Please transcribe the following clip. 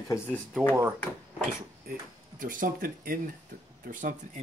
Because this door just, there's something in